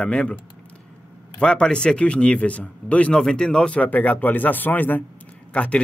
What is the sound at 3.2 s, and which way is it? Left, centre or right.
Speech, centre.